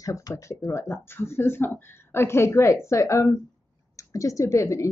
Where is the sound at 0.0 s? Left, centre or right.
Left.